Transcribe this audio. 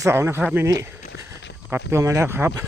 2นะครับมินิ กลับตัวมาแล้วครับ